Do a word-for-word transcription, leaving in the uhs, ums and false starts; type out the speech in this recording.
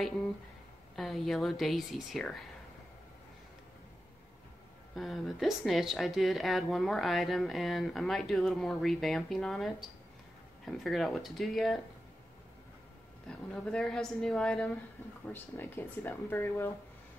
And uh, yellow daisies here. Uh, but this niche, I did add one more item, and I might do a little more revamping on it. Haven't figured out what to do yet. That one over there has a new item. Of course, and I can't see that one very well.